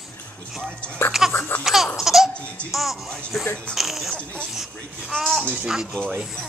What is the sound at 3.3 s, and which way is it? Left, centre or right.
Speech, centre.